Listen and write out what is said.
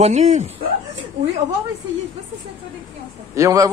Nu. Oui, on va essayer. Je vois si c'est toi les clients, ça. Et on va